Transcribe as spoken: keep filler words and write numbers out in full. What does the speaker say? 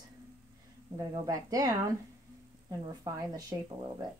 I'm gonna go back down and refine the shape a little bit.